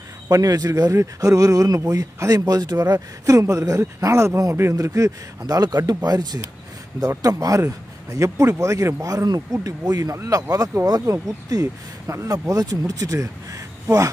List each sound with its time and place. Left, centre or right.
0.3 s speech: right
5.5 s a man's voice: right
7.2 s speech: right
9.0 s speech: right
11.1 s speech: right